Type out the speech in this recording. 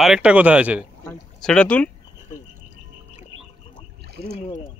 আরেকটা কোথায় আছে সেটা তুল।